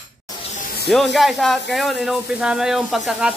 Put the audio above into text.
Yun guys, at ngayon inuumpisa na yung pagkakat.